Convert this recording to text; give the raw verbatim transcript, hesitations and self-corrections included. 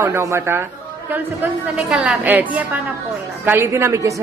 Ονόματα. Και όλος ο κόσμος να είναι καλά, με υγεία πάνω απ' όλα. Καλή δύναμη και σε